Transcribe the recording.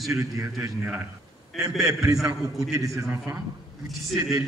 Monsieur le directeur général, un père présent aux côtés de ses enfants pour tisser des